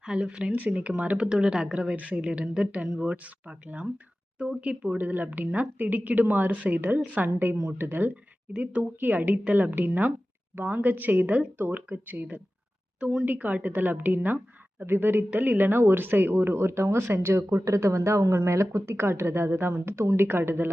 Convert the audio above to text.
Hello friends, இன்றைக்கி மரபுத்தொடர் அகரவரிசையிலிருந்து 10 words பார்க்கலாம். தூக்கி போடுதல் அப்படின்னா திடுக்கிடுமாறு செய்தல், சண்டை மூட்டுதல். இதே தூக்கி அடித்தல் அப்படின்னா வாங்கச் செய்தல், தோற்கச் செய்தல். தூண்டி காட்டுதல் அப்படின்னா விவரித்தல், இல்லைன்னா ஒருத்தவங்க செஞ்ச குற்றத்தை வந்து அவங்க மேலே குத்தி காட்டுறது, அதுதான் வந்து தூண்டி காட்டுதல்.